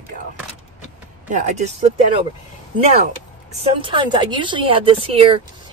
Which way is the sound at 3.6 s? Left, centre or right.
Centre.